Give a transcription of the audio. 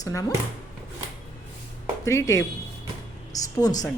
3 table spoons అండి.